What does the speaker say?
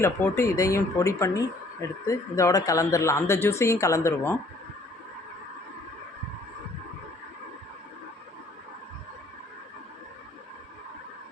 போட்டு இதையும் பொடி பண்ணி எடுத்து இதோட கலந்துடலாம். அந்த ஜூஸையும் கலந்துருவோம்.